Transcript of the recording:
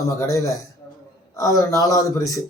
நம்ம கடையில் அவர் 4வது பரிசு.